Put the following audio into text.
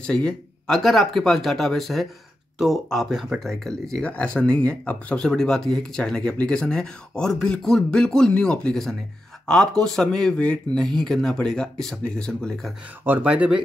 चाहिए। अगर आपके पास डाटाबेस है तो आप यहाँ पर ट्राई कर लीजिएगा, ऐसा नहीं है। अब सबसे बड़ी बात यह है कि चाइना की एप्लीकेशन है और बिल्कुल बिल्कुल न्यू एप्लीकेशन है, आपको समय वेट नहीं करना पड़ेगा इस एप्लीकेशन को लेकर। और by the way,